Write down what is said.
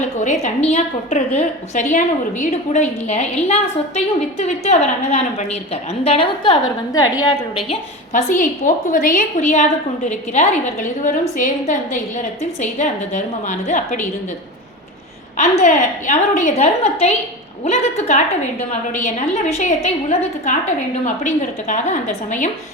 ஒரே தண்ணியாக கொட்டுறது, சரியான ஒரு வீடு கூட இல்லை. எல்லா சொத்தையும் விற்று விற்று அவர் அன்னதானம் பண்ணியிருக்கார். அந்த அளவுக்கு அவர் வந்து அடியார்களுடைய பசியை போக்குவதையே குறியாக கொண்டிருக்கிறார். இவர்கள் இருவரும் சேர்ந்த அந்த இல்லறத்தில் செய்த அந்த தர்மமானது அப்படி இருந்தது. அந்த அவருடைய தர்மத்தை உலகுக்கு காட்ட வேண்டும், அவருடைய நல்ல விஷயத்தை உலகுக்கு காட்ட வேண்டும் அப்படிங்கிறதுக்காக அந்த சமயம்.